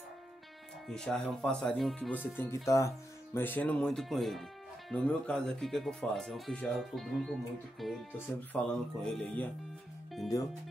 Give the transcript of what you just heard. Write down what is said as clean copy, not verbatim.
Pincharro é um passarinho que você tem que estar mexendo muito com ele. No meu caso aqui, o que é que eu faço? É um pincharro que eu brinco muito com ele, tô sempre falando com ele aí, ó, entendeu?